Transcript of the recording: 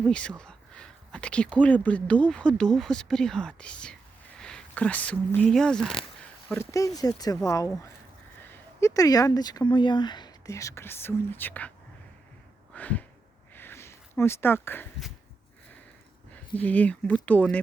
Висохла. А такий колір буде довго-довго зберігатись. Красуня, я за гортензія — це вау. І трояндочка моя теж красунечка. Ось так її бутони.